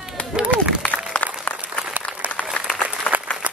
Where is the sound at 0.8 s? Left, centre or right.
Left.